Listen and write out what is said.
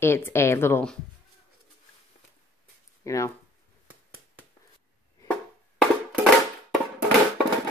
It's a little, you know.